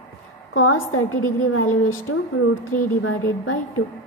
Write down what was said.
Cos 30 degree value ಎಷ್ಟು? Root 3 divided by 2.